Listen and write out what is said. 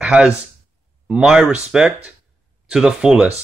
has my respect to the fullest.